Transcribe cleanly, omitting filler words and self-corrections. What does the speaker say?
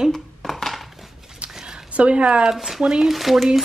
So we have 20, 40,